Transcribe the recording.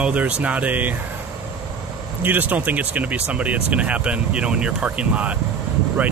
There's not a, you just don't think it's going to be somebody, it's going to happen, in your parking lot right.